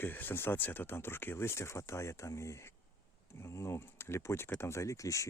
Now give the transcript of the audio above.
Сенсація, то там трошки і листя хватає, там і, ну, ліпотіка там взагалі кліщі.